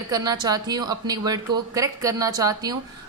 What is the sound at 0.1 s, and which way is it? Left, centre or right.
A woman's voice, centre.